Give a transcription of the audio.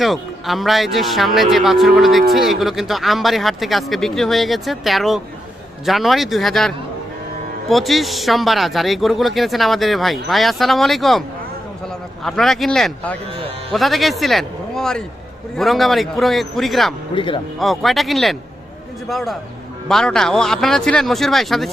আমরা এই যে সামনে যে বাছুরগুলো দেখছি এগুলো কিন্তু আমবাড়ি হাট থেকে আজকে বিক্রি হয়ে গেছে 13 জানুয়ারি 2025 সোমবার আজ। আর এই গরুগুলো কিনেছেন আমাদের ভাই। ভাই আসসালামু আলাইকুম, আপনারা কিনলেন? কোথা থেকে এসেছিলেন? ভুরঙ্গামারি, কুড়িগ্রাম। কুড়িগ্রাম। ও, কয়টা কিনলেন? 12টা। ও, আপনারা ছিলেন মশির ভাই সাথে?